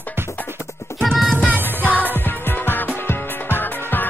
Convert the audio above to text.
Come on, let's go.